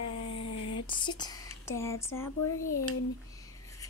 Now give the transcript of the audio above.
That's it. That's our in.